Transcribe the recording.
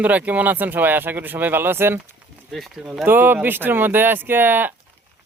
বন্ধুরা, কেমন আছেন সবাই? আশা করি সবাই ভালো আছেন। তো বৃষ্টির মধ্যে আজকে।